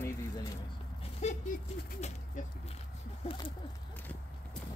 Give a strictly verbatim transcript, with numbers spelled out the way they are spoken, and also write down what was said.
Need these anyways. Yes, we do.